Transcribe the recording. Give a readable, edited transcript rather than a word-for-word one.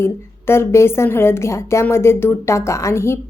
तर बेसन हळद घ्या, त्यामध्ये दूध टाका आणि ही.